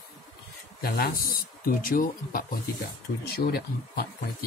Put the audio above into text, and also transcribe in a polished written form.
Dan last 7 4.3. 7 dia 4.3.